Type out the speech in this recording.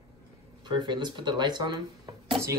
Perfect. Let's put the lights on him. So you